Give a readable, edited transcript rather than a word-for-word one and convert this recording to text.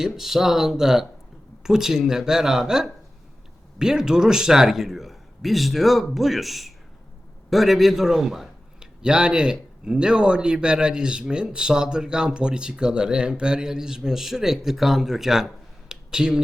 Sağında Putin'le beraber bir duruş sergiliyor. Biz diyor buyuz. Böyle bir durum var. Yani neoliberalizmin saldırgan politikaları, emperyalizmin sürekli kan döken kimliği.